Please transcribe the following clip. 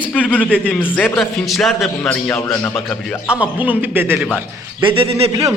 Bülbülü dediğimiz zebra finçler de bunların yavrularına bakabiliyor. Ama bunun bir bedeli var. Bedeli ne biliyor musun?